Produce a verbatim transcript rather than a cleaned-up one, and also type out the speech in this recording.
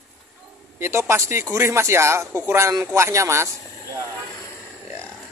Itu pasti gurih Mas ya, ukuran kuahnya Mas. Ya. Ya.